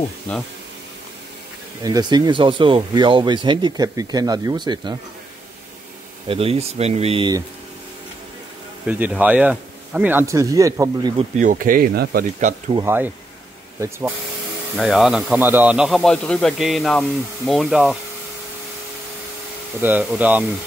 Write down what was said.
Ne? And the thing is also, we are always handicapped, we cannot use it. Ne? At least when we build it higher. I mean, until here it probably would be okay, ne? But it got too high. That's why. Naja, dann kann man da noch einmal drüber gehen am Montag oder am